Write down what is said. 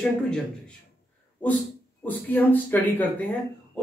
To generation, उसकी हम study करते हैं।